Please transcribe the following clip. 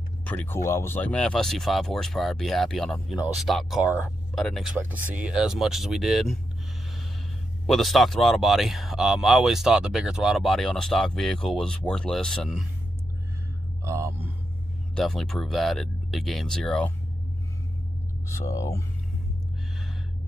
Pretty cool. I was like, man, if I see 5 horsepower, I'd be happy on a stock car. I didn't expect to see as much as we did with a stock throttle body. I always thought the bigger throttle body on a stock vehicle was worthless, and definitely proved that. It gained zero. So.